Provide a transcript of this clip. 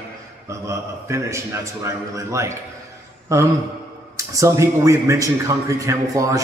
of a finish, and that's what I really like. Some people, we have mentioned Concrete Camouflage.